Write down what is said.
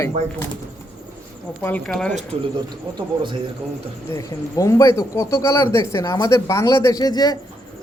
Opal colour. কষ্ট হলো ধরতে, কত বড় সাইজের কবুতর। দেখেন বোম্বাই তো কত কালার দেখছেন। আমাদের বাংলাদেশে যে।